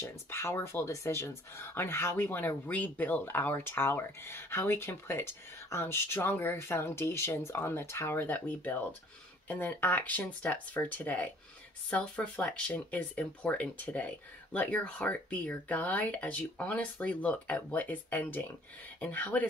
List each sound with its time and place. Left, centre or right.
0.0 s speech: left